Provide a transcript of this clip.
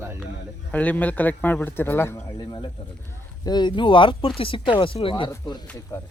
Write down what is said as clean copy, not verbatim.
ಹಳ್ಳಿ ಮೇಲೆ. ಹಳ್ಳಿ ಮೇಲೆ ಕಲೆಕ್ಟ್ ಮಾಡಿಬಿಡ್ತೀರಲ್ಲ? ಹಳ್ಳಿ ಮೇಲೆ ತರೋದು. ನೀವು ವಾರದ ಪೂರ್ತಿ ಸಿಗ್ತಾವ ಹಸುಗಳು ಹೆಂಗೆ? ವಾರದ ಪೂರ್ತಿ ಸಿಗ್ತಾರೆ.